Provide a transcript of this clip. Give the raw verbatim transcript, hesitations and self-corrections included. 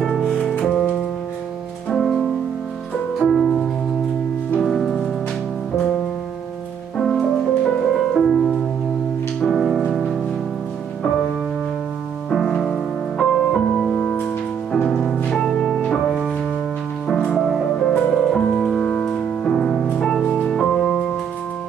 (no speech)